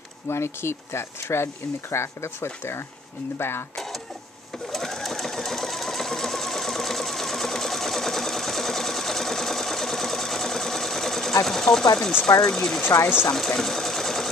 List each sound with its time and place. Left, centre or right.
0.3 s speech: left
3.7 s printer: centre
4.6 s sewing machine: centre
12.3 s speech: centre
12.5 s speech: centre
13.3 s sewing machine: centre